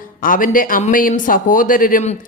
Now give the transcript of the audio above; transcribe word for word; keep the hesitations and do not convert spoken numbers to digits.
അവന്റെ അമ്മയും സഹോദരരും.